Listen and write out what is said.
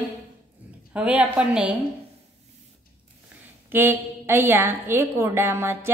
હવે આપણને કે અહીંયા એક ઓરડામાં